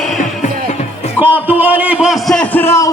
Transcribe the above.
Kotwali versus.